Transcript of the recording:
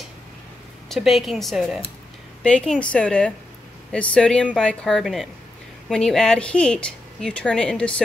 To baking soda. Baking soda is sodium bicarbonate. When you add heat, you turn it into